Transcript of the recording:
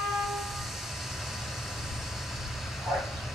(no speech)